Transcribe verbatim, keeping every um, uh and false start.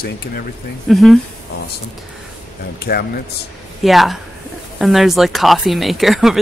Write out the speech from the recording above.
Sink and everything? Mm-hmm. Awesome. And cabinets? Yeah. And there's like coffee maker over